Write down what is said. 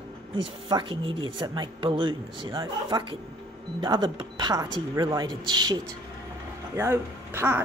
These fucking idiots that make balloons, you know, fucking other party-related shit. You know,